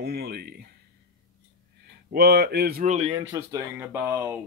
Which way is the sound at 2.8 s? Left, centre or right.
Right.